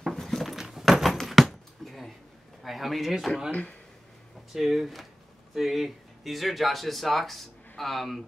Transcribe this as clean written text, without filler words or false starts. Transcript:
Okay. All right, how many days? 1, 2, 3. These are Josh's socks.